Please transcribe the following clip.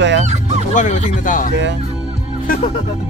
对啊，外面我听得到啊。对啊。